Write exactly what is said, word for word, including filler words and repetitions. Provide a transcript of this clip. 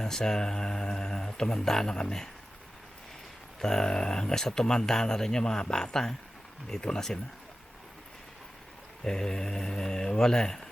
Sa tumanda na kami. At uh, hanggang sa tumanda na rin yung mga bata. Eh. Dito na sila. Eh, wala.